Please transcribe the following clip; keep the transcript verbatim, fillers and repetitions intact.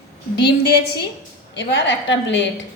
ডিম দিয়েছি, এবার একটা ব্লেড।